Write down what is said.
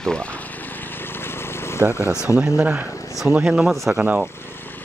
とは。だからその辺だな。その辺のまず魚を。